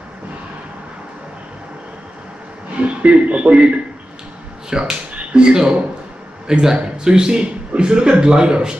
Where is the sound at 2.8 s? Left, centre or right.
Right.